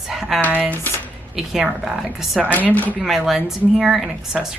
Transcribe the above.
As a camera bag. So I'm gonna be keeping my lens in here and accessories.